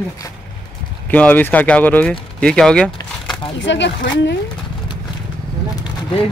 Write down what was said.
क्यों अब इसका क्या करोगे? ये क्या हो गया? इसे क्या खाएंगे?